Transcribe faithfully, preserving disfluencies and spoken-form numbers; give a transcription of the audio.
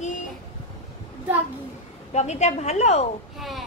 Doggy. ডগিটা ভালো? হ্যাঁ।